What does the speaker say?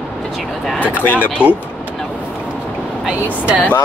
Did you know that? To clean the poop? No. I used to.